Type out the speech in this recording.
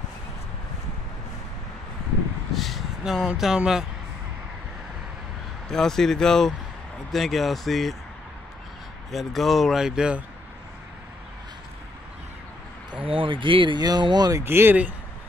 You know what I'm talking about? Y'all see the gold? I think y'all see it. Got the gold right there. Don't want to get it. You don't want to get it.